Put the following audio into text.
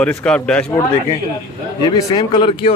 और इसका आप डैशबोर्ड देखें, ये भी सेम कलर की है।